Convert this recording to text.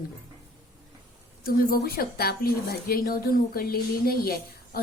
तुम्ही बघू शकता, आपली ही भाजी अजून उकडलेली नाही आहे.